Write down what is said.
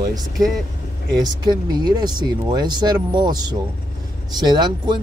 Es que mire si no es hermoso. Se dan cuenta.